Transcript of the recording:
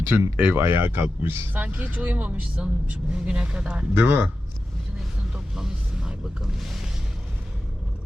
Bütün ev ayağa kalkmış. Sanki hiç uyumamışsın bugüne kadar. Değil mi? Bütün hepsini toplamışsın. Ay bakalım.